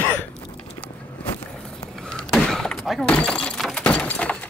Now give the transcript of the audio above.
I can.